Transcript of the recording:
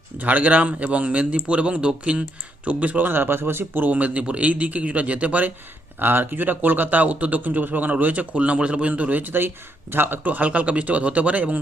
ঝাড়গ্রাম এবং মেদিনীপুর এবং দক্ষিণ 24 পরগনা, তার পাশাপাশি পূর্ব মেদিনীপুর এই দিকে কিছুটা যেতে পারে। আর কিছুটা কলকাতা, উত্তর দক্ষিণ 24 পরগনা রয়েছে, খুলনা, বরিশাল পর্যন্ত রয়েছে। তাই একটু হালকা হালকা বৃষ্টিপাত হতে পারে এবং।